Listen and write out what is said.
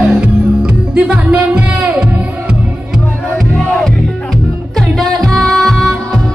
दीवाने ने कर डाला।